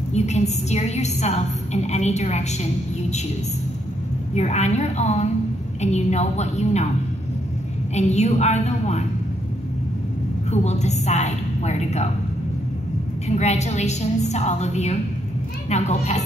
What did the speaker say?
You can steer yourself in any direction you choose. You're on your own and you know what you know. And you are the one who will decide where to go. Congratulations to all of you. Now go pass.